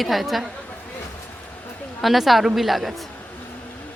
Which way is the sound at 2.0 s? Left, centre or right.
Centre.